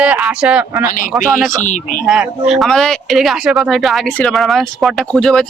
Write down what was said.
আসা মানে কথা অনেক। হ্যাঁ, আমাদের এদিকে আসার কথা একটু আগে ছিল, মানে আমার স্পটটা খুঁজে পাচ্ছি।